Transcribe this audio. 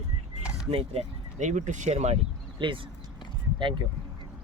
ಸ್ನೇಹಿತರೆ, ದಯವಿಟ್ಟು ಶೇರ್ ಮಾಡಿ please. Thank you.